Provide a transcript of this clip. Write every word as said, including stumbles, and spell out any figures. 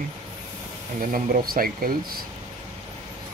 And the number of cycles.